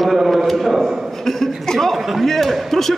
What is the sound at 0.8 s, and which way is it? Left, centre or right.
Speech, centre.